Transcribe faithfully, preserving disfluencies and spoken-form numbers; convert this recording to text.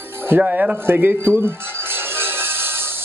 Já era, peguei tudo.